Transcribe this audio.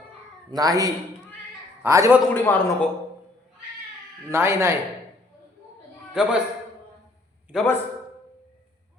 नाही, अजिबात उडी मारू नको. नाही नाही, गबस गबस.